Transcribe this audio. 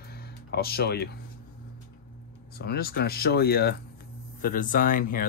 I'll show you. So I'm just going to show you the design here.